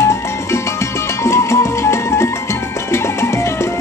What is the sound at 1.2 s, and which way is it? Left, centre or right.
Music, left.